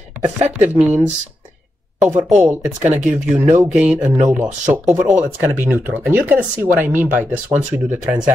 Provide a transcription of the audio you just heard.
Effective means overall, it's going to give you no gain and no loss. So overall, it's going to be neutral. And you're going to see what I mean by this once we do the transaction.